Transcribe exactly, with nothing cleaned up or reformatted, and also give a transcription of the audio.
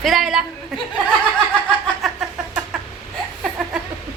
फिरायला.